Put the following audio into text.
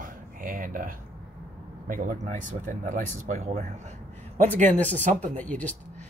And make it look nice within the license plate holder. Once again, this is something that you just